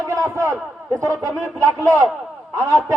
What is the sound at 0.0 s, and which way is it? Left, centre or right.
A man's voice, right.